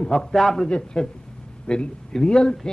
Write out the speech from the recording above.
Bhaktya prayacchati. The real thing.